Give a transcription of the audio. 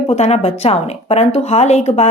પોતાના બચ્ચાઓને, પરંતુ હાલ એક બાદ.